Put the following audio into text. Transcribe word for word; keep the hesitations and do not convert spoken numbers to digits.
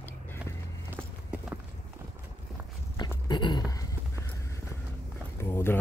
Po